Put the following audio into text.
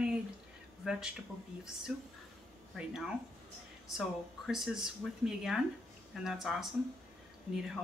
Made vegetable beef soup right now. So Chris is with me again, and that's awesome. I need to help.